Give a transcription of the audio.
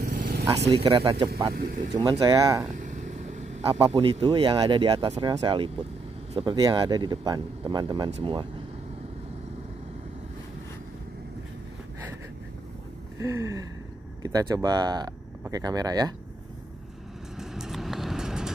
Asli kereta cepat gitu. Cuman saya apapun itu yang ada di atas rel saya liput. Seperti yang ada di depan teman-teman semua. Kita coba pakai kamera ya.